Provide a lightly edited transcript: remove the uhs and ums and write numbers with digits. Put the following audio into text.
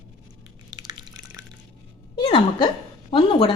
ഇനി നമുക്ക് ഒന്നുകൂടെ.